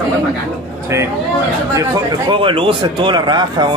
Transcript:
Sí. Y el juego de luces estuvo la raja, weón.